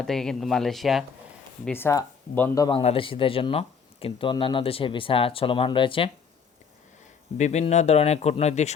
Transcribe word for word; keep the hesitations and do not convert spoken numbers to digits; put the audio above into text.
থেকে কিন্তু Malaysia visa বন্ধ বাংলাদেশিদের জন্য, কিন্তু অন্যান্য দেশে ভিসা চলমান রয়েছে। বিভিন্ন ধরনের কূটনৈতিক।